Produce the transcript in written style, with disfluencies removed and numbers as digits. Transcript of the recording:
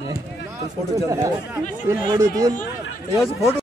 تُل فوٹو جلدی۔ تُل فوٹو، تُل۔ یہِ حظ فوٹو۔